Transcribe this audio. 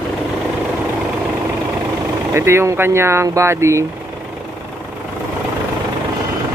Ito yung kanyang body.